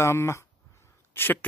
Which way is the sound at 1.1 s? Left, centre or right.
Left.